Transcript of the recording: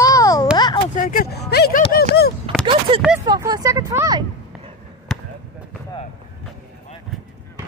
Oh, that was very good. Hey, go, go, go! Go to this spot for a second time. That's a better spot.